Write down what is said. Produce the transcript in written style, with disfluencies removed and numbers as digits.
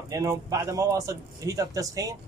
لأنه بعد ما واصل heater تسخين.